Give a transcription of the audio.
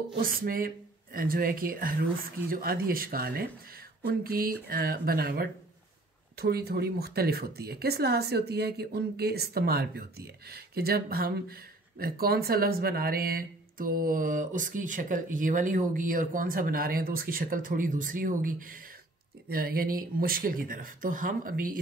उसमें जो है कि हरूफ की जो आधी अशकाल हैं उनकी बनावट थोड़ी थोड़ी मुख्तलिफ होती है। किस लिहाज से होती है कि उनके इस्तेमाल पे होती है कि जब हम कौन सा लफ्ज़ बना रहे हैं तो उसकी शक्ल ये वाली होगी और कौन सा बना रहे हैं तो उसकी शक्ल थोड़ी दूसरी होगी, यानी मुश्किल की तरफ। तो हम अभी।